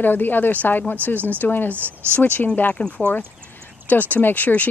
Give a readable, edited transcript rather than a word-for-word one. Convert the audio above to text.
Or the other side. What Susan's doing is switching back and forth just to make sure she